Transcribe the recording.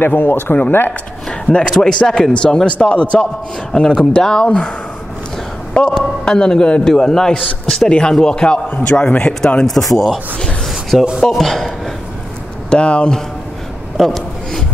Everyone what's coming up next. Next 20 seconds. So I'm going to start at the top. I'm going to come down, up, and then I'm going to do a nice steady hand walk out, driving my hips down into the floor. So up, down, up.